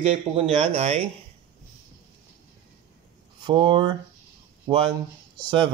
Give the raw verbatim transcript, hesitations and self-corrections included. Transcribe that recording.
Bigay po niyan ay four one seven.